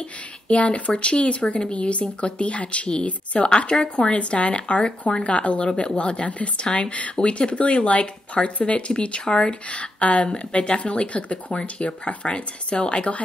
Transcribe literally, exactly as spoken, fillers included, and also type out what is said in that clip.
And for cheese, we're gonna be using cotija cheese. So after our corn is done, our corn got a little bit well done this time. We typically like parts of it to be charred, um, but definitely cook the corn to your preference. So I go ahead